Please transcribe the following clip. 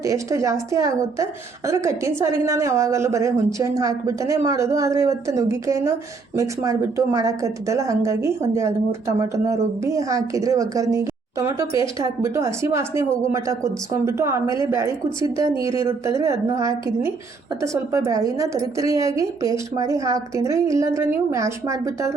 Taste ಜಾಸ್ತಿ ಆಗುತ್ತೆ. ಅಂದರೆ ಕಟ್ಟಿನ ಸಾರಿಗೆ ನಾನು ಯಾವಾಗಲೂ ಬರೀ ಹುಣಸೆಹಣ್ಣು ಹಾಕಿಬಿಟ್ಟೇ ಮಾಡೋದು. ಆದರೆ ಇವತ್ತು ನುಗ್ಗಿಕಾಯಿನೂ ಮಿಕ್ಸ್ ಮಾಡಿಬಿಟ್ಟು ಮಾಡಾಕತ್ತಿದ್ದಲ್ಲ, ಹಾಗಾಗಿ ಒಂದು 2-3 ಟೊಮೆಟೊನ ರುಬ್ಬಿ ಹಾಕಿದರೆ ಒಗ್ಗರಣೆಗೆ. ಟೊಮೆಟೊ ಪೇಸ್ಟ್ ಹಾಕಿಬಿಟ್ಟು ಹಸಿ ವಾಸನೆ ಹೋಗೋ ಮಟ್ಟ ಕುದಿಸ್ಕೊಂಡ್ಬಿಟ್ಟು ಆಮೇಲೆ ಬ್ಯಾಳೆ ಕುದಿಸಿದ್ದ ನೀರು ಇರುತ್ತಲ್ರಿ, ಅದನ್ನು ಹಾಕಿದ್ದೀನಿ. ಮತ್ತು ಸ್ವಲ್ಪ ಬ್ಯಾಳಿನ ತರಿತರಿಯಾಗಿ ಪೇಸ್ಟ್ ಮಾಡಿ ಹಾಕ್ತೀನಿ ರೀ. ಇಲ್ಲಾಂದ್ರೆ ನೀವು ಮ್ಯಾಶ್ ಮಾಡಿಬಿಟ್ಟಾದ್ರೂ.